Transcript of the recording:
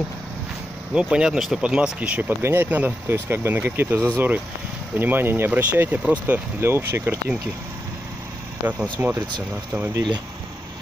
Ну, понятно, что под маски еще подгонять надо, то есть как бы на какие-то зазоры внимания не обращайте, просто для общей картинки, как он смотрится на автомобиле.